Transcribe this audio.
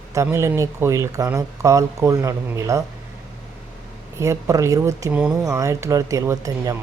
தமிழன்னை கோயிலுக்கான கால்கோள் நடும் விழா ஏப்ரல் 23, 1975ஆம்.